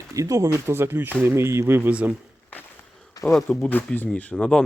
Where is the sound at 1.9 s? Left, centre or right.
Centre.